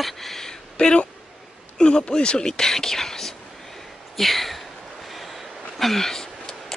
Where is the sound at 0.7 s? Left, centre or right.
Left.